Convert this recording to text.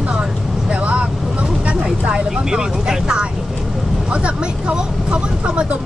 นอน แต่ว่าคุณต้องกั้นหายใจแล้วก็นอนใกล้ตาย เขาจะไม่เขาก็เข้ามาดม。